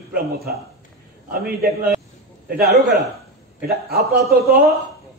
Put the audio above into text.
মথা। আমি দেখলাম এটা আরো খারাপ, এটা আপাতত।